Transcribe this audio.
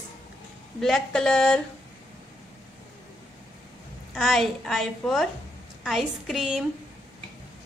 Black color. I, I for ice cream.